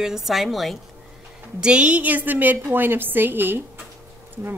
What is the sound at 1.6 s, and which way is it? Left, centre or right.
A woman's voice, centre.